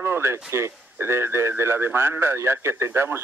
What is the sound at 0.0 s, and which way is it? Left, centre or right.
Speech, right.